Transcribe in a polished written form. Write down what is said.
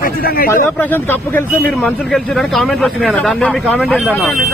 పల్లవి Prashanth cup గెలిస్తే మీరు మనుషులు గెలిచారని కామెంట్లు వస్తున్నాయి అన్న. దాని మీద మీ కామెంట్ ఏంటన్నా?